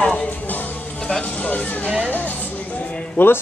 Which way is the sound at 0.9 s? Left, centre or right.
Centre.